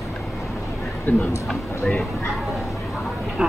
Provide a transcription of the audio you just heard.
ขึ้นมาทำทะเล